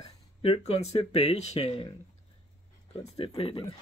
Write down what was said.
Your constipation. Constipating.